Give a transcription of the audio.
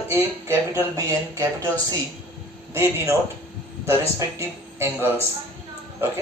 A, capital B and capital C, they denote the respective angles. Okay.